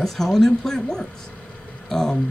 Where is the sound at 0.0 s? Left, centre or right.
Centre.